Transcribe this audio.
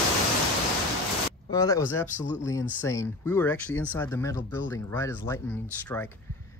Well, that was absolutely insane. We were actually inside the metal building right as lightning strike.